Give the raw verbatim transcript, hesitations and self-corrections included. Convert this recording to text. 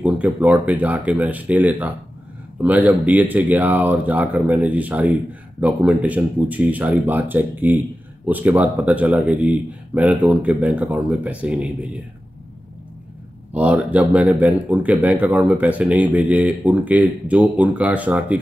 उनके प्लॉट पे जाके मैं स्टे लेता। तो मैं जब D H A गया और जाकर मैंने जी सारी डॉक्यूमेंटेशन पूछी, सारी बात चेक की, उसके बाद पता चला कि जी मैंने तो उनके बैंक अकाउंट में पैसे ही नहीं भेजे। और जब मैंने बैंक उनके बैंक अकाउंट में पैसे नहीं भेजे, उनके जो उनका शनाख्ती।